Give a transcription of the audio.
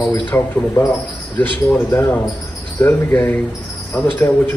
Always talk to them about just slowing it down, studying the game, understand what you.